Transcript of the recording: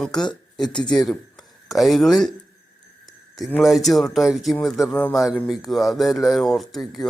എത്തിച്ചേരും. കൈകളിൽ തിങ്കളാഴ്ച തൊട്ടായിരിക്കും വിതരണം ആരംഭിക്കുക. അതെല്ലാവരും ഓർത്തിക്കുക.